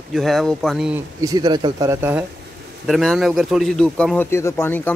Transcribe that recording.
जो है वो पानी इसी तरह चलता रहता है। दरमियान में अगर थोड़ी सी धूप कम होती है तो पानी कम।